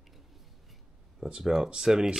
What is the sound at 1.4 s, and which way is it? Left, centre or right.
Speech, centre.